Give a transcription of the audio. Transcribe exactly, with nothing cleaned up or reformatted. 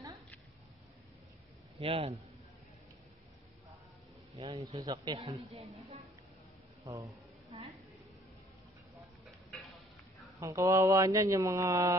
Yan. Yan yung sasakyan. Oh. Ang kawawa niyan yung mga